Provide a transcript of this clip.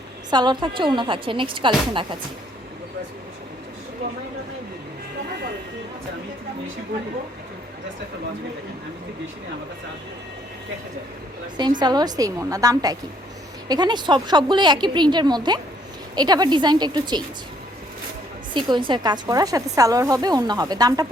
সালোয়ার থাকছে, ওড়না থাকছে। নেক্সট কালেকশন দেখাচ্ছি। আচ্ছা, আমি একটু বেশি বলি, একটু জাস্ট একটা লজিকে দেখেন, আমি যদি বেশি নিই আমার কাছে আসবে ক্যাশে যাবে, তাহলে আমি সেম সালোয়ার, সেম ওড়না, দামটা একই। এখানে সবগুলোই একই প্রিন্টের মধ্যে। এটা আবার ডিজাইনটা একটু চেঞ্জ, সিকোয়েন্সের কাজ করা, সাথে সালোয়ার হবে, ওড়না হবে। দামটা।